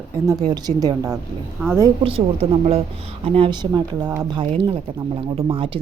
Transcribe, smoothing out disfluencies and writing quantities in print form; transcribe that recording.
എന്നൊക്കെ ഒരു ചിന്തയുണ്ടാകത്തില്ലേ? അതേക്കുറിച്ച് ഓർത്ത് നമ്മൾ അനാവശ്യമായിട്ടുള്ള ആ ഭയങ്ങളൊക്കെ നമ്മളങ്ങോട്ട് മാറ്റി.